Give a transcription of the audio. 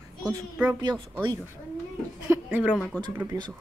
Con sus propios oídos. Es broma, con sus propios ojos.